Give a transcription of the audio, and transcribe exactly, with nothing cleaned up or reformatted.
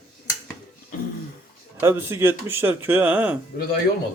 Hepsi gitmişler köye ha. Böyle daha iyi olmadı.